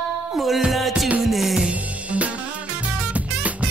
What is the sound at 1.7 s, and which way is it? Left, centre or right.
Music, right.